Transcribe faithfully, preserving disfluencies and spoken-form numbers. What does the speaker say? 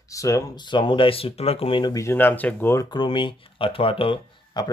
સમુદાય સૂત્રકૃમિનું બીજું નામ છે ગોળકૃમિ અથવા તો આપણે.